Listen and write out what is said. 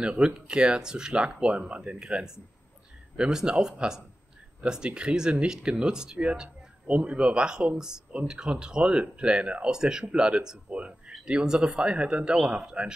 Rückkehr zu Schlagbäumen an den Grenzen. Wir müssen aufpassen, dass die Krise nicht genutzt wird, um Überwachungs- und Kontrollpläne aus der Schublade zu holen, die unsere Freiheit dann dauerhaft einschränken.